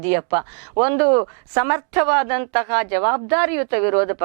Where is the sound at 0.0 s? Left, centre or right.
Centre.